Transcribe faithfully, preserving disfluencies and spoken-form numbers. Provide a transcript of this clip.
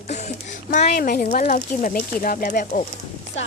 ไม่หมายถึงว่าเรากินแบบนี้กี่รอบแล้วแบบอบ